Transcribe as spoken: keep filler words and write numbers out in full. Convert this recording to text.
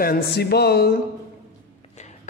Sensible.